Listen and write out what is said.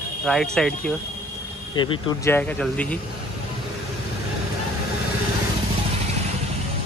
Right side की ओर, ये भी टूट जाएगा जल्दी ही।